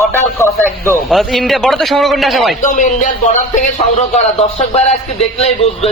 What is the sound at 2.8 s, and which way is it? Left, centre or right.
A man's voice, left.